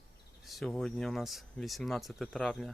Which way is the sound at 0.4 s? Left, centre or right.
Centre.